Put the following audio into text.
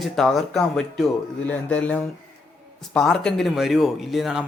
തകർക്കാൻ പറ്റുമോ? ഇതിൽ എന്തെങ്കിലും സ്പാർക്കെങ്കിലും വരുമോ ഇല്ലെന്നാണ്.